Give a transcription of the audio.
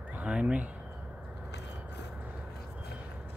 Behind me.